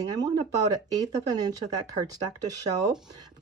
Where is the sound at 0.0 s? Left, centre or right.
Centre.